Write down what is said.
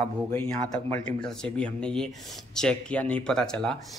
हो गई। यहाँ तक मल्टीमीटर से भी हमने ये चेक किया, नहीं पता चला।